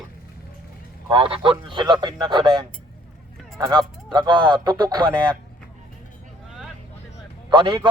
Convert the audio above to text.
ขอบคุณศิลปินนักแสดง นะครับ แล้วก็ทุกๆแผนก ตอนนี้ก็